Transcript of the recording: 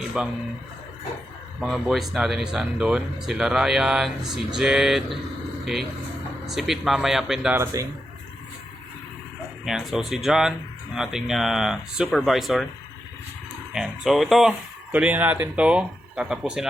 Ibang mga boys natin is andon. Sila Ryan, si Jed, okay. Si Pete mamaya pa yung darating. Yan, so si John, ang ating supervisor. Yan. So ito, tuloy na natin to. Tatapusin.